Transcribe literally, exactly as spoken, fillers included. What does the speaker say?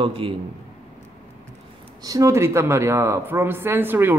신호들이 있단 말이야. From sensory.